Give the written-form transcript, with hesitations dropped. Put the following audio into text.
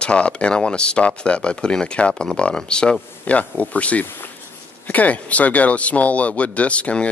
top, and I want to stop that by putting a cap on the bottom. So yeah, we'll proceed. Okay, so I've got a small wood disc. I'm